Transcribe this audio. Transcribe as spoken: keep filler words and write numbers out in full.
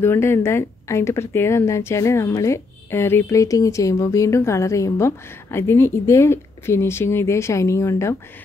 അതുകൊണ്ട് എന്താ അതിന്റെ പ്രത്യേകത എന്താണെന്ന് വെച്ചാൽ നമ്മൾ റീപ്ലേറ്റിങ് ചെയ്യുമ്പോൾ വീണ്ടും കളർ ചെയ്യുമ്പം അതിന് ഇതേ ഫിനിഷിങ് ഇതേ ഷൈനിങ് ഉണ്ടാവും.